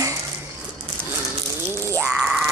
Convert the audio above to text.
Yeah.